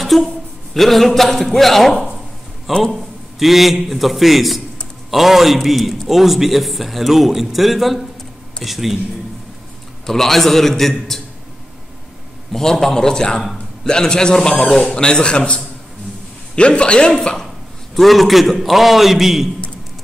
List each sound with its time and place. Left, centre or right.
0.0 s a man's voice: centre
10.0 s a man's voice: centre
12.5 s a man's voice: centre
17.9 s a man's voice: centre